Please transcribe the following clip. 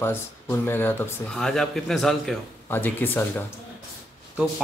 पास school में गया तब से। आज आप कितने साल के हो? आज 21 साल का। तो।